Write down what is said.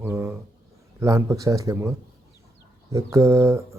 लहान पक्षी असल्यामुळं एक.